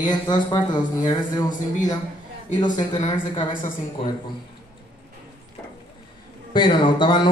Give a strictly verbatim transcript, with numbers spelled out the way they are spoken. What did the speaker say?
En todas partes los millares de ojos sin vida y los centenares de cabezas sin cuerpo. Pero en la octava.